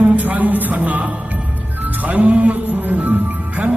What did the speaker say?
ชัยชนะ ชัยภูมิแผ่น